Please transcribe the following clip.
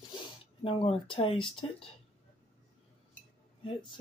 And I'm going to taste it. Let's